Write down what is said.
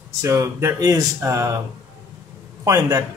So there is a point that